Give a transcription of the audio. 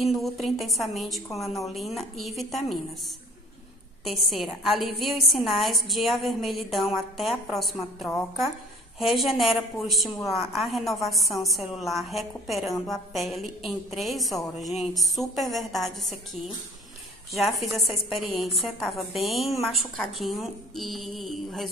E nutre intensamente com lanolina e vitaminas. Terceira, alivia os sinais de avermelhidão até a próxima troca. Regenera por estimular a renovação celular, recuperando a pele em 3 horas. Gente, super verdade isso aqui. Já fiz essa experiência, tava bem machucadinho e o